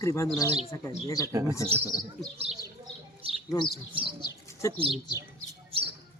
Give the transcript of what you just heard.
भाकरी बांधून आणायची सकाळी एका टायमाची. दोन चार चटणी.